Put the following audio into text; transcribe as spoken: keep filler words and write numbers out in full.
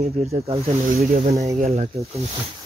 फिर से कल से नई वीडियो बनाएंगे अल्लाह के हुक्म से।